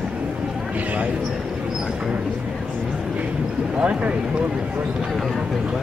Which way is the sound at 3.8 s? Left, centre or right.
Right.